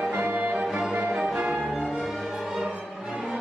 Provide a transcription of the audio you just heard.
(no speech)